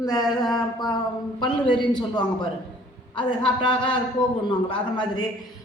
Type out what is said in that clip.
இந்த பல்லு வெறின்னு சொல்லுவாங்க பார், அதை சாப்பிட்டாக்கா அது போகுன்னுவாங்களே, அதை மாதிரி.